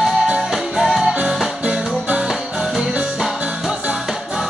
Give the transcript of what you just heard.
Yeah, quiero bailar la fiesta.